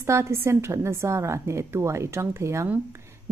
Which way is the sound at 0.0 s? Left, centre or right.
Right.